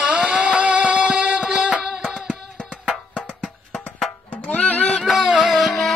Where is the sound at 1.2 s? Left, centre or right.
Centre.